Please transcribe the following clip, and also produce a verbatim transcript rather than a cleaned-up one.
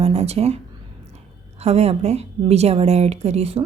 છે. હવે આપણે બીજા વડા એડ કરીશું.